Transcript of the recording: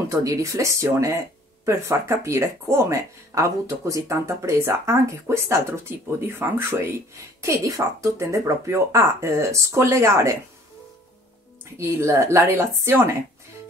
Punto di riflessione per far capire come ha avuto così tanta presa anche quest'altro tipo di Feng Shui, che di fatto tende proprio a scollegare la relazione.